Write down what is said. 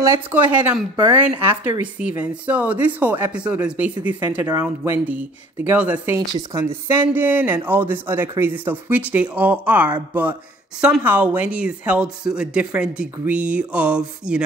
Let's go ahead and burn after receiving. So this whole episode was basically centered around Wendy. The girls are saying she's condescending and all this other crazy stuff, which they all are, but somehow Wendy is held to a different degree of,